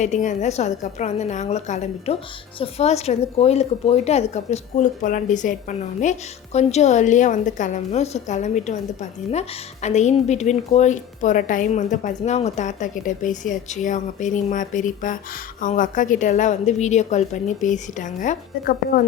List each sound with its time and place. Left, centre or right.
0.0 s a woman's voice: left